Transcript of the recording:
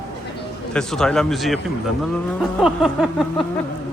Testo Taylan müziği yapayım mı?